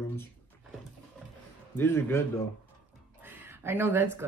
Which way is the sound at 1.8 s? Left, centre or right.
Centre.